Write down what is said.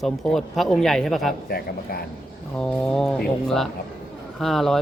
สมโพธิพระองค์ใหญ่ใช่ปะครับ แจกกรรมการ อ๋อ องค์ละ ครับ 500